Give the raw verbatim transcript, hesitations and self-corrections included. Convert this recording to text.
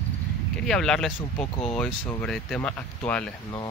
Quería hablarles un poco hoy sobre temas actuales, ¿no?